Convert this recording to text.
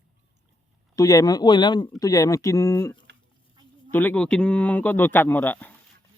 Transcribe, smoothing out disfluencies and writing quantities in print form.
ตัวใหญ่มันอ้วนแล้วตัวใหญ่มันกิน ตัวเล็กก็กินมันก็โดนกัดหมดอะ